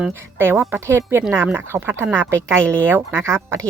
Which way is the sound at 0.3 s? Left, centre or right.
Right.